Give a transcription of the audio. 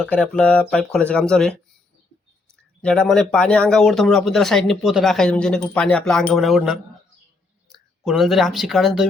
प्रकारे आपलं पाईप खोलायचं काम चालू आहे. ज्या टायमाला पाणी अंगावर ओढतं म्हणून आपण त्याला साईडने पोतं टाकायचं, म्हणजे जेणेकरून पाणी आपल्या अंगावर नाही ओढणार. कोणाला जरी हापशी काढायचं.